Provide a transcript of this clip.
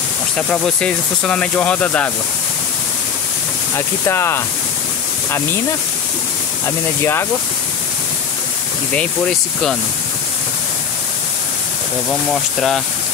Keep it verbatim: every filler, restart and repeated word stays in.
Mostrar pra vocês o funcionamento de uma roda d'água. Aqui tá a mina, a mina de água, que vem por esse cano. Agora vamos mostrar.